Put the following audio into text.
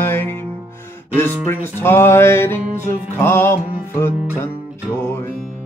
This brings tidings of comfort and joy.